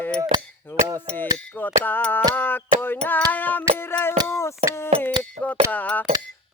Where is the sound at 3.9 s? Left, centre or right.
Left.